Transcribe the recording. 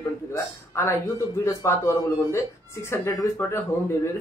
பண்ணிட்டு இருக்கிறேன். ஆனால் யூடியூப் வீடியோஸ் பார்த்து வரவங்களுக்கு வந்து 600 ருபீஸ் போட்டு ஹோம் டெலிவரி.